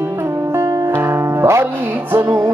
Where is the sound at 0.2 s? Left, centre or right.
Right.